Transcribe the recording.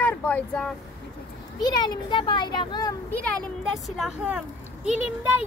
Azərbaycan. Bir əlimdə bayrağım, bir əlimdə silahım, dilimdə.